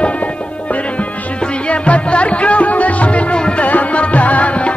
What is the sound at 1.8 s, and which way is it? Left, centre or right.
Music, left.